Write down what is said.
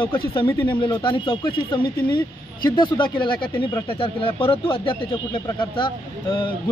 चौकशी समिती नेमलेलं होतं आणि चौकशी समितीने सिद्धसुद्धा केलेला आहे का त्यांनी भ्रष्टाचार केलेला आहे, परंतु अद्याप त्याच्या कुठल्या प्रकारचा.